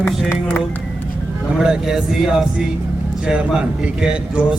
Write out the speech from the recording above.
വിഷയങ്ങളും നമ്മുടെ KCRC chairman TK Jose.